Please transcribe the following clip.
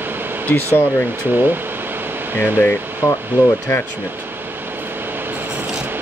Desoldering tool and a hot blow attachment.